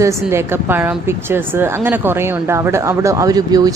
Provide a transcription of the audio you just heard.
ന്റെയൊക്കെ പഴം പിക്ചേഴ്സ് അങ്ങനെ കുറേ ഉണ്ട്. അവിടെ അവരുപയോഗിച്ച.